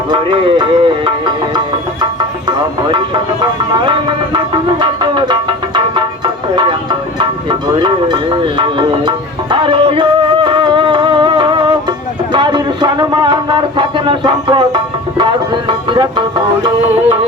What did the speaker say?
করে। নতুন বছর ভরে। আরে ও নারীর সম্মান আর থাকে না সম্পদ রাজনীতির হাতে পড়ে।